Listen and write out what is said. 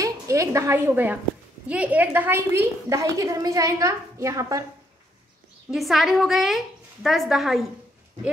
एक दहाई हो गया। ये एक दहाई भी दहाई के घर में जाएगा। यहाँ पर ये सारे हो गए 10 दहाई।